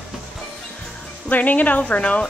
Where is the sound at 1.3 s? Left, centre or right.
Left.